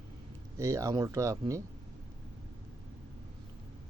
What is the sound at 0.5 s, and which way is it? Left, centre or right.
Speech, centre.